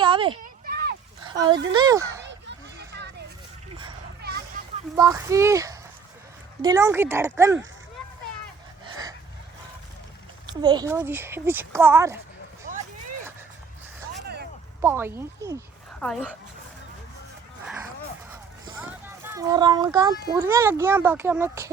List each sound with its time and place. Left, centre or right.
0.0 s a sound: centre
0.7 s a sound: right
1.2 s speech: centre
2.2 s a sound: right
4.9 s speech: centre
10.4 s speech: centre
12.7 s vehicle: right
14.8 s speech: centre
18.6 s speech: centre